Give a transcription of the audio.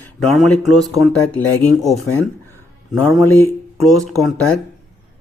Normally closed contact lagging open, normally closed contact.